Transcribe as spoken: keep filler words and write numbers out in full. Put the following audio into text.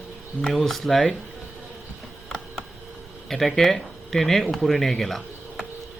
New slide, এটাকে টেনে উপরে নিয়ে গেলাম।